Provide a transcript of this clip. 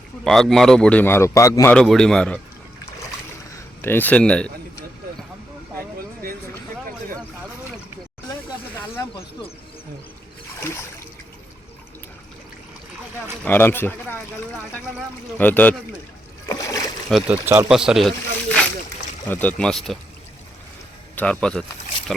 पाग मारो बुडी मारो, पाग मारो बुडी मारो, टेन्शन नाही. आरामसे होतात होतात, चार पाच सारी होत होतात, मस्त चार पाच होत. चला.